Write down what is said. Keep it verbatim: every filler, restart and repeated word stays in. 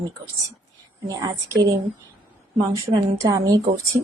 আমি করছি, মানে আজকের এই মাংস রান্নাটা আমিই করছি।